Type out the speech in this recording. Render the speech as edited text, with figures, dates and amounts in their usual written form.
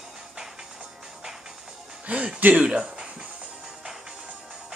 Dude.